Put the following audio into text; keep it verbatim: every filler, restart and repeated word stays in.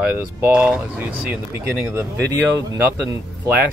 By this ball, as you can see in the beginning of the video, nothing flashed.